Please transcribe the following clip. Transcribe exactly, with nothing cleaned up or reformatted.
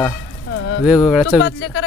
वेगवेगळ्या चवी. तुपातले.